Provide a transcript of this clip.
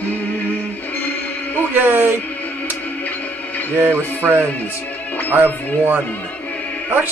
Oh, yay! Yay, with friends. I have one.